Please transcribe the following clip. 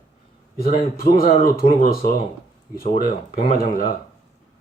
이 사람이 부동산으로 돈을 벌었어. 이게 저거래요. 백만장자.